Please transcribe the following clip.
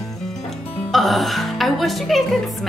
Ugh, I wish you guys could smell.